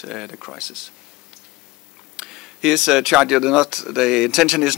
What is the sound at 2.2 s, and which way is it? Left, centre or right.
Speech, centre.